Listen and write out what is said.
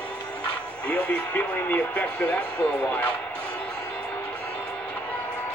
He'll be feeling the effects of that for a while.